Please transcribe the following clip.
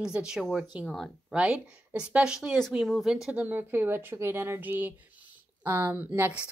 That you're working on, right? Especially as we move into the Mercury retrograde energy next